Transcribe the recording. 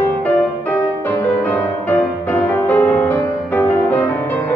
(no speech)